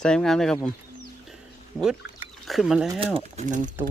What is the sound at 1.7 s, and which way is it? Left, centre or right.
Speech, centre.